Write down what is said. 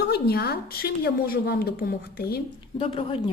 Доброго дня! Чим я можу вам допомогти? Доброго дня.